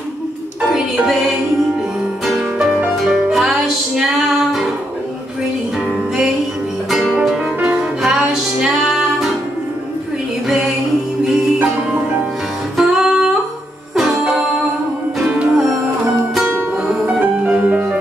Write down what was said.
Pretty baby. Hush now, pretty baby. Hush now, pretty baby. Oh, oh, oh, oh.